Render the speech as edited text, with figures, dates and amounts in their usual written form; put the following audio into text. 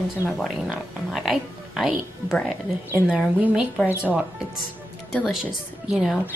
Into my body, and I'm like, I eat bread in there, and we make bread, so it's delicious, you know.